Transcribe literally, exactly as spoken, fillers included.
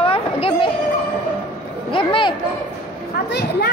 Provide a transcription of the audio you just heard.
Give me. Give me.